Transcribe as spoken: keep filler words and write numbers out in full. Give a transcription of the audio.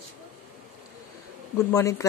Good morning, class.